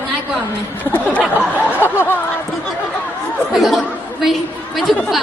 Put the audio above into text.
ง่ายกว่าไหม ไม่ถึงฝั่ง